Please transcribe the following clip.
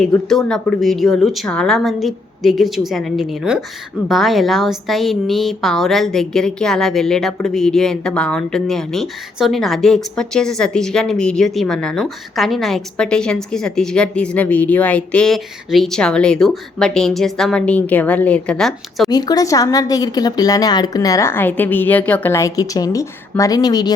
ఎగురుతూ ఉన్నప్పుడు వీడియోలు చాలామంది దగ్గర చూశానండి నేను. ఎలా వస్తాయి ఇన్ని పావురాల దగ్గరికి అలా వెళ్ళేటప్పుడు వీడియో ఎంత బాగుంటుంది అని. సో నేను అదే ఎక్స్పెక్ట్ చేసి సతీష్ గారిని వీడియో తీయమన్నాను. కానీ నా ఎక్స్పెక్టేషన్స్కి సతీష్ గారు తీసిన వీడియో అయితే రీచ్ అవ్వలేదు. బట్ ఏం చేస్తామండి, ఇంకెవరు లేరు కదా. సో మీరు కూడా చార్మినార్ దగ్గరికి వెళ్ళినప్పుడు ఇలానే ఆడుకున్నారా? అయితే వీడియోకి ఒక లైక్ ఇచ్చేయండి. మరిన్ని వీడియో.